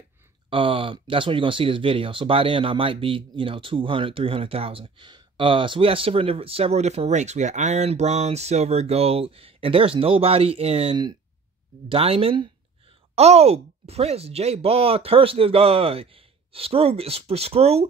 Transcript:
That's when you're going to see this video. So by then I might be, you know, 200, 300,000. So we have several different ranks. We have iron, bronze, silver, gold, and there's nobody in diamond. Oh, Prince J Ball, curse this guy. Screw.